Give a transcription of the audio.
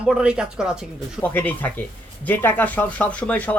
Embroidery কাজ করা আছে কিন্তু পকেটেই থাকে। যে টাকা সব সময় সবার।